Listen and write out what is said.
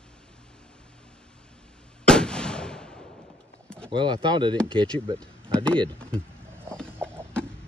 Well, I thought I didn't catch it, but I did.